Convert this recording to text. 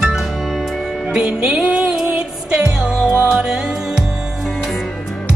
Beneath still waters.